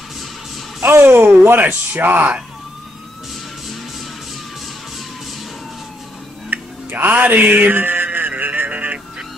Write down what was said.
Oh, what a shot! Got him!